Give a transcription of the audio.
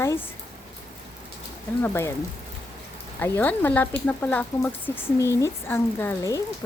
Guys, ano na ba yan? Ayun, malapit na pala ako mag 6 minutes. Ang galing.